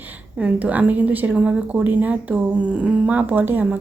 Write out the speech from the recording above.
তো আমি কিন্তু সেরকমভাবে করি না। তো মা বলে আমাকে।